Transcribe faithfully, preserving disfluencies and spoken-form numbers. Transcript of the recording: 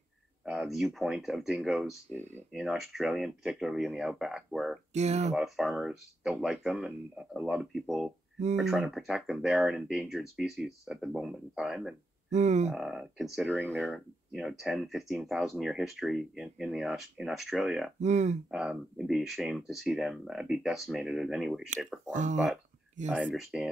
uh, viewpoint of dingoes in Australia, and particularly in the outback, where you know, a Yeah. lot of farmers don't like them and a lot of people are trying to Mm, protect them. They are an endangered species at the moment in time, and mm, uh, considering their you know ten, fifteen thousand year history in, in the in Australia, mm. um, it'd be a shame to see them uh, be decimated in any way, shape, or form. Oh, But I yes. understand.